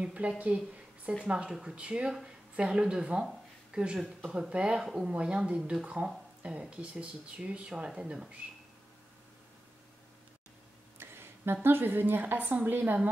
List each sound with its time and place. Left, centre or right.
0.0 s speech: centre
11.0 s a woman's voice: right